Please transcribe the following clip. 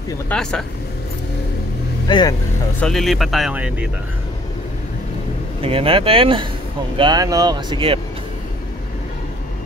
Yung mataas ha. Ayan. So lilipat tayo ngayon dito. Tingnan natin kung gaano kasikip.